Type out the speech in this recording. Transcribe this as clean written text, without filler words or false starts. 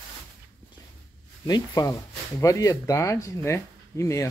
Nem fala. Variedade, né? Imensa.